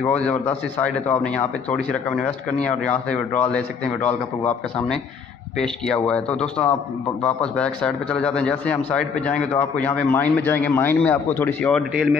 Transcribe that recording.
बहुत ज़बरदस्त साइट है। तो आपने यहाँ पे थोड़ी सी रकम इन्वेस्ट करनी है और यहाँ से विड्रॉल ले सकते हैं। विड्रॉल का प्रूफ आपके सामने पेश किया हुआ है। तो दोस्तों आप वापस बैक साइड पे चले जाते हैं। जैसे हम साइड पे जाएंगे तो आपको यहाँ पे माइन में जाएंगे, माइन में आपको थोड़ी सी और डिटेल।